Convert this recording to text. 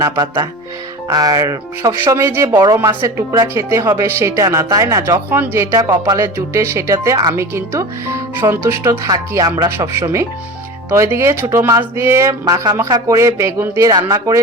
পাতা। আর সবসময় যে বড় মাছের টুকরা খেতে হবে সেটা না, তাই না? যখন যেটা কপালে জুটে সেটাতে আমি কিন্তু সন্তুষ্ট থাকি আমরা সবসময়। তো এদিকে ছোটো মাছ দিয়ে মাখা মাখা করে বেগুন দিয়ে রান্না করে।